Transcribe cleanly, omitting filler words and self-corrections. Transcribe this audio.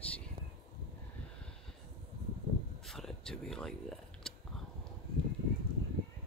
For it to be like that.